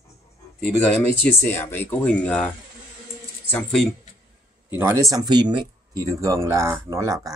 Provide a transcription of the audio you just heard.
Thì bây giờ em mới chia sẻ với cấu hình xem phim. Thì nói đến xem phim ấy thì thường thường là nó là.